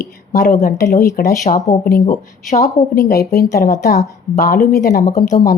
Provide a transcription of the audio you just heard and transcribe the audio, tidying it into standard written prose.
మరో గంటలో ఇక్కడ షాప్ ఓపెనింగ్ అయిపోయిన తర్వాత బాలు మీద నమ్మకంతో.